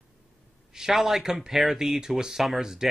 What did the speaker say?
Shall I compare thee to a summer's day?